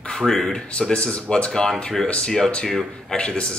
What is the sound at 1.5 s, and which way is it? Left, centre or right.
Speech, centre.